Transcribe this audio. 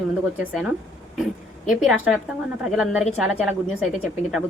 ముందుకు వచ్చేసాను. ఏపీ రాష్ట్ర వ్యాప్తంగా ఉన్న ప్రజలందరికీ చాలా చాలా గుడ్ న్యూస్ అయితే చెప్పింది ప్రభుత్వం.